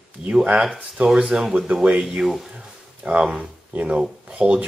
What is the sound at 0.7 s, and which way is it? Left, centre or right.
Speech, right.